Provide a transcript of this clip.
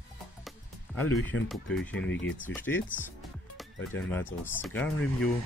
Hallöchen, Pucköchen, wie geht's, wie steht's? Heute ein weiteres Zigarren-Review.